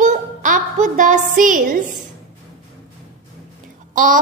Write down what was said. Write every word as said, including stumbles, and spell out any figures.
Up the sales.